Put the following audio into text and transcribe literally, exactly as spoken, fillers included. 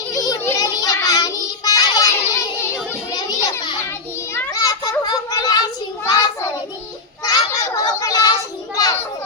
उडविलं पाणी, पायाने उडविलं पाणी. चाफ खोकला शिंका सर्दी, ताप खोकला शिंका.